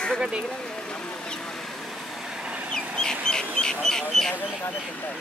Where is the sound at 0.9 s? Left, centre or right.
Centre.